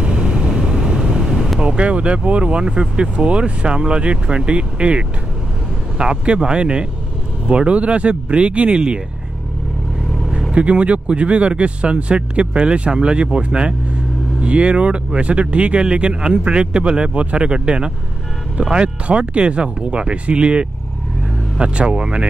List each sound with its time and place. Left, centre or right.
0.0 s vehicle: centre
1.6 s speech: right
10.5 s speech: right